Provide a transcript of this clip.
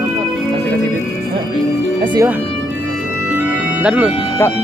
Kasih duit. Kasih lah. Bentar dulu, Kak.